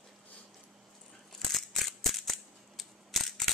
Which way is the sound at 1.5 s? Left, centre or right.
Centre.